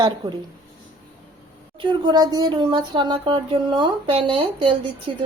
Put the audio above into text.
করি। কচুর গোড়া দিয়ে রুই মাছ রান্না করার জন্য প্যানে তেল দিচ্ছি।